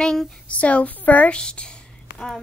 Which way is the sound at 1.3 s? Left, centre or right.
Centre.